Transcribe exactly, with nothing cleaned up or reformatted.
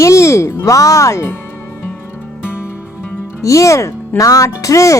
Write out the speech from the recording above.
இல் வாள். இர் நாற்று.